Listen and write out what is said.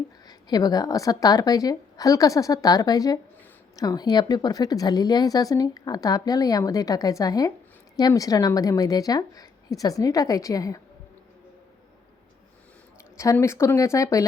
हे बघा, असा तार पाहिजे, हलकासा असा तार पाहिजे. हां, ही आपली परफेक्ट झालेली आहे चाचणी. आता आपल्याला यामध्ये टाकायचं आहे, या मिश्रणामध्ये मैद्याच्या ही चाचणी टाकायची आहे. छान मिक्स करून घ्यायचं आहे. पहिल्या.